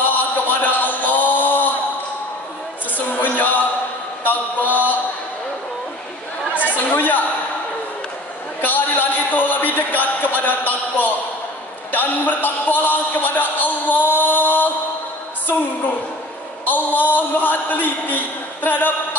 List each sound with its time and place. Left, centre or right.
0.0 s a sound: left
2.9 s music: left
4.2 s mantra: left
6.6 s speech: left
8.5 s a man's voice: left
16.6 s a man's voice: left